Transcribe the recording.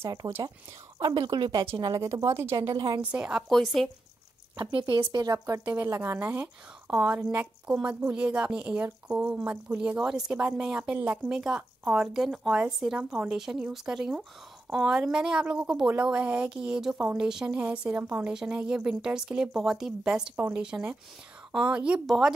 Set हो जाए और बिल्कुल भी पैची ना लगे। तो बहुत ही जेंटल हैंड से आपको इसे अपने फेस पे रब करते हुए लगाना है और नेक को मत भूलिएगा, अपने एयर को मत भूलिएगा। और इसके बाद मैं यहाँ पे लैक्मे का argan oil serum foundation use कर रही हूँ। और मैंने आप लोगों को बोला हुआ है कि ये जो फाउंडेशन है, सीरम फाउंडेशन है, ये विंटर्स के लिए बहुत ही बेस्ट फाउंडेशन है। ये बहुत